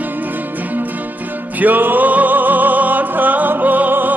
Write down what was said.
변함.